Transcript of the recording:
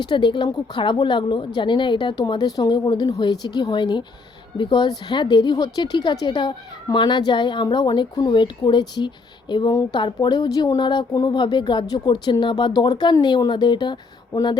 জিনিসটা দেখলাম, খুব খারাপও লাগলো। জানি না এটা তোমাদের সঙ্গে কোনো দিন হয়েছে কি হয়নি, because হ্যাঁ, দেরি হচ্ছে ঠিক আছে, এটা মানা যায়, আমরাও অনেকক্ষণ ওয়েট করেছি, এবং তারপরেও যে ওনারা কোনোভাবে গ্রাহ্য করছেন না বা দরকার নেই ওনাদের, এটা ওনাদের।